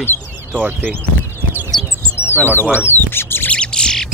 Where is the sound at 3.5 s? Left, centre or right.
Centre.